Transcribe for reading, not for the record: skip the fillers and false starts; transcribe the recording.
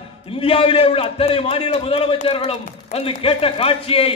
இந்தியாவிலே உள்ள அத்தனை மாநில முதலமைச்சர்களும் வந்து கேட்ட காட்சியை.